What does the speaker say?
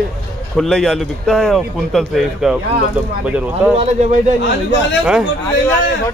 खुला ही आलू बिकता है और कुंतल से इसका मतलब वजन होता है।